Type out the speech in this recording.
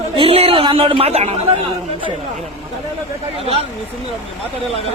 ಇರ್ಲಿ ಇರ್ಲಿ, ನಾನು ನೋಡಿ ಮಾತಾಡೋಣ.